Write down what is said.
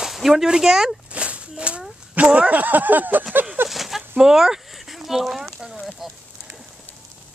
You want to do it again? More. More? More? More?